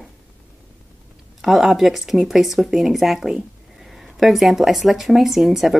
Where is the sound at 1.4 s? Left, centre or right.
Centre.